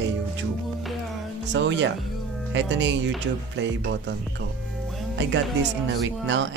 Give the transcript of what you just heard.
YouTube. So yeah, eto na yung YouTube play button ko. I got this in a week now.